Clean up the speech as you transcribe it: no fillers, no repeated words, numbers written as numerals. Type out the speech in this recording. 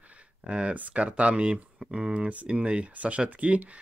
z kartami z innej saszetki.